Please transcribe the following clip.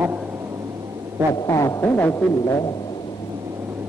ว่าชาติของเราสิ้นแล้ว